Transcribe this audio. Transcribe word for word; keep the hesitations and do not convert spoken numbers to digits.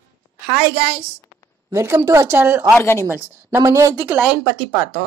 Hi guys, welcome to our channel Organimals. நம்ம நேற்றுக்கு line பற்றி பார்த்தோம்.